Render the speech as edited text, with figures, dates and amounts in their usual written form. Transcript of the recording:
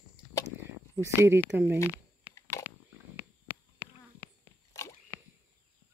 O siri também.